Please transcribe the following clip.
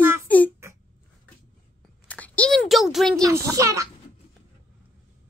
Even though drinking. Shut up.